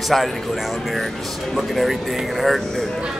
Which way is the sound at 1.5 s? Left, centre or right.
Centre.